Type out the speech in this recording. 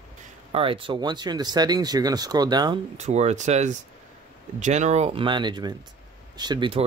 Alright, so once you're in the settings, you're going to scroll down to where it says General Management. Should be towards